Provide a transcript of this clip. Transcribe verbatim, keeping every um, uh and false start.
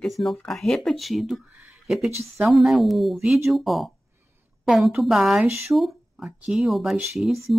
Porque senão fica repetido, repetição, né, o vídeo, ó. Ponto baixo, aqui, ou baixíssimo.